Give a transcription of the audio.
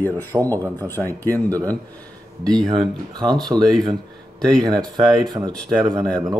Sommigen van zijn kinderen die hun ganse leven tegen het feit van het sterven hebben.